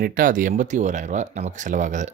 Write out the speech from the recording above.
அது 81,000 ரூபா நமக்கு செலவாகுது.